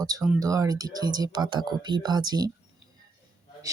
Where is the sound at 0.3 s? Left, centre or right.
Centre.